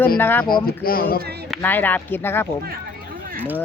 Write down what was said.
ขึ้นนะครับผมคือนายดาบกิจนะครับผม มือ